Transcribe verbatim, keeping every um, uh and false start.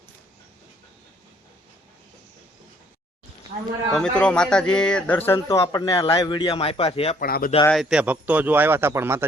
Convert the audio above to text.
તો મિત્રો, માતાજી દર્શન તો આપણને લાઈવ વિડીયોમાં આપ્યા છે, પણ આ બધા તે ભક્તો જો આવ્યા હતા, પણ માતાજી.